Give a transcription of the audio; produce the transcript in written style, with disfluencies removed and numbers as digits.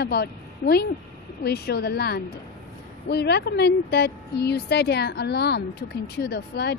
About when we should land. We recommend that you set an alarm to control the flight.